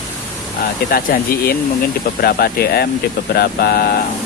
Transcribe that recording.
Kita janjiin mungkin di beberapa DM, di beberapa.